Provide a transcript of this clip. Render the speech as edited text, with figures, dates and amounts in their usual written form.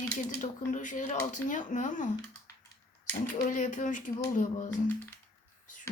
Kedi dokunduğu şeyleri altın yapmıyor ama sanki öyle yapıyormuş gibi oluyor bazen.